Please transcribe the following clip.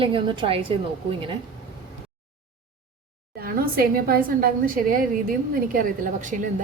അല്ലെങ്കിൽ ഒന്ന് ട്രൈ ചെയ്ത് നോക്കൂ ഇങ്ങനെ. ഇതാണോ സേമിയ പായസം ഉണ്ടാക്കുന്ന ശരിയായ രീതിയൊന്നും എനിക്കറിയത്തില്ല. പക്ഷേ.